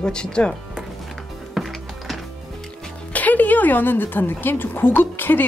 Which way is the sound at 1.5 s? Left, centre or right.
Centre.